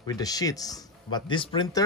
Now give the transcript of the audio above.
with the sheets. But this printer